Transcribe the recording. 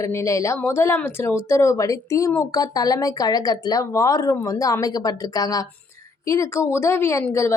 நிலையில் முதலமைச்சர் உத்தரவுப்படி திமுக தலைமை கழகத்தில் வார் ரூம் வந்து அமைக்கப்பட்டிருக்காங்க. இதுக்கு உதவி எண்கள்.